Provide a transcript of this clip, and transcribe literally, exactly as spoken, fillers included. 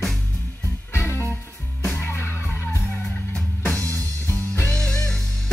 (no speech)